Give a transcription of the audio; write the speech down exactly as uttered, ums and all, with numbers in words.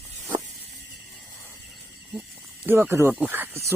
ที่ว่ากระโดด